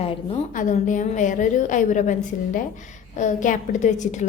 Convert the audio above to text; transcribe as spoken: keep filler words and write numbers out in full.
ആയിരുന്നു. അതുകൊണ്ട് ഞാൻ വേറൊരു ഐബ്രോ പെൻസിലിന്റെ ക്യാപ്പ് എടുത്ത് വെച്ചിട്ടുള്ള.